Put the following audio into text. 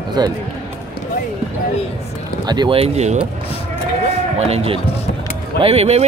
Asal? Adik One Angel ke? One Angel. Baik, baik, baik.